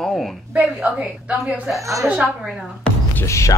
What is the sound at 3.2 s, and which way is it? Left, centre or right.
Speech, left.